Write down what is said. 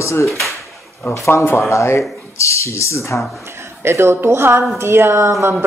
是方法来启示他。 Itu Tuhan dia.